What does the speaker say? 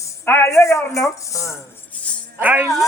ఆ అయ్యగారులం.